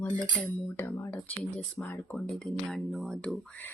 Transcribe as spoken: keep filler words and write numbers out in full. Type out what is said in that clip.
ಒಂದೇ ಟೈಮ್ ಊಟ ಮಾಡೋದು ಚೇಂಜಸ್ ಮಾಡ್ಕೊಂಡಿದ್ದೀನಿ, ಹಣ್ಣು ಅದು.